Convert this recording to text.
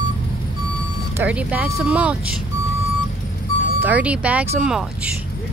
30 bags of mulch. 30 bags of mulch.